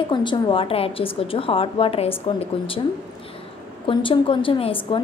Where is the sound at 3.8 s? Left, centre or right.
Centre.